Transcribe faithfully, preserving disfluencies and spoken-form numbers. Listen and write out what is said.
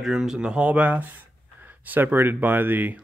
Bedrooms in the hall bath, separated by the